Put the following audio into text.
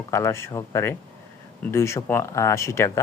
Colour সহকারে 280 টাকা।